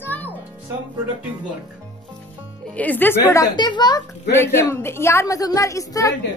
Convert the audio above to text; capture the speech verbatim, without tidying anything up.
Some productive work. Is this productive work? देखिए यार मजुमदार, इस तरह।